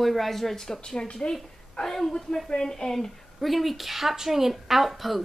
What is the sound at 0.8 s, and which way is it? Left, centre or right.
Speech, left.